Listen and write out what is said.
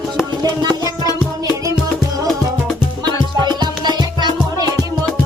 মিলে না একটা মনের মতো, মানুষ পাইলাম না একটা মনের মতো।